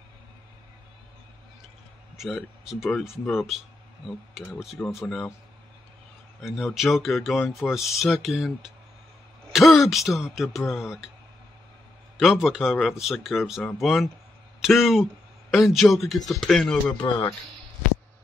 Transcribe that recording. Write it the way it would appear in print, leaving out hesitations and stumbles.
Drag some from ropes. Okay, what's he going for now? And now Joker going for a second curb stomp to Brock. Going for cover of the second curb stomp. 1, 2, and Joker gets the pin over Brock.